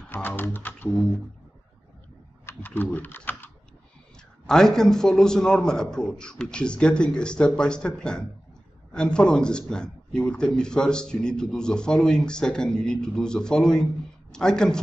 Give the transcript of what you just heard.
How to do it. I can follow the normal approach, which is getting a step-by-step plan and following this plan. He will tell me first you need to do the following, second you need to do the following. I can